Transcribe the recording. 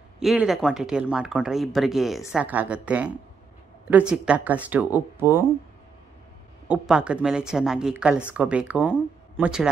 ಹೇಳಿದ ಕ್ವಾಂಟಿಟಿಯಲ್ಲಿ ಮಾಡಿಕೊಂಡ್ರೆ ಇಬ್ಬರಿಗೆ ಸಾಕಾಗುತ್ತೆ. ರುಚಿಗೆ ತಕ್ಕಷ್ಟು ಉಪ್ಪು. ಉಪ್ಪು ಹಾಕಿದ್ಮೇಲೆ ಚೆನ್ನಾಗಿ ಕಲಿಸ್ಕೋಬೇಕು. ಮುಚ್ಚಳ.